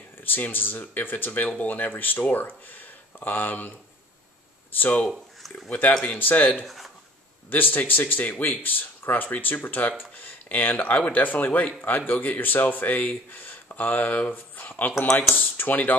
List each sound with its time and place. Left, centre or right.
0.2 s speech: left
4.7 s speech: left
6.6 s speech: centre
7.4 s speech: left